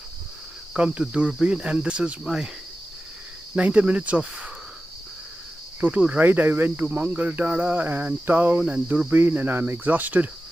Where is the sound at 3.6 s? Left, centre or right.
Centre.